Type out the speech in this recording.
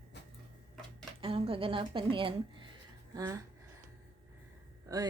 Anong kaganapan yan? Ha? Ay.